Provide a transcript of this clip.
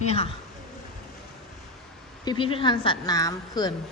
นี่ค่ะ พิพิธภัณฑ์สัตว์น้ำเขื่อน